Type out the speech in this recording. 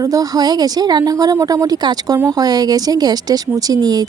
দেওয়া হয়ে গেছে, রান্নাঘরে মোটামুটি কাজকর্ম হয়ে গেছে, গ্যাস ট্যাস মুছে নিয়ে।